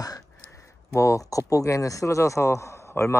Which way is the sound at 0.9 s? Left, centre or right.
Left.